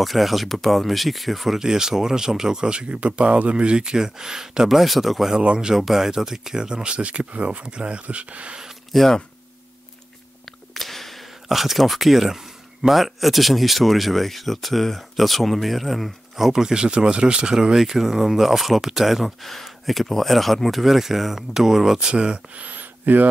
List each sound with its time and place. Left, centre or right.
0.0 s speech: centre
1.6 s speech: centre
4.6 s speech: centre
5.4 s speech: right
5.7 s speech: centre; by 8.5 s right
8.9 s speech: centre
10.7 s a sound: centre
11.4 s speech: centre
16.4 s speech: centre
16.8 s speech: right
17.7 s speech: centre
22.0 s speech: right
22.6 s a sound: right